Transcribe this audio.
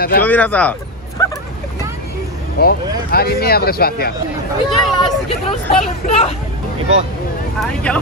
Πιο δυνατά. Άλλη μία προσπάθεια. Μην γελάς, συγκεντρώσου τα λεπτά. Λοιπόν.